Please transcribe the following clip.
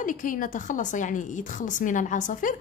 لكي نتخلص، يعني يتخلص من العصافير.